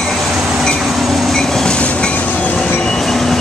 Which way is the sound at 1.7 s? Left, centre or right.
Left.